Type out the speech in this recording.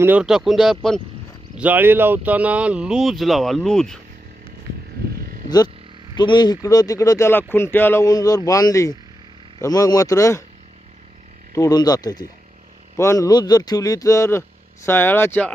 जमिनीवर टाकून द्या, पण जाळी लावताना लूज लावा, लूज. जर तुम्ही इकडं तिकडं त्याला खुंट्या लावून जर बांधली तर मग मात्र तोडून जातं ती. पण लूज जर ठेवली तर सायाळाच्या.